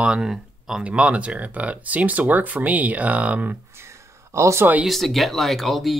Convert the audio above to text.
One on the monitor, but it seems to work for me. Also, I used to get like all the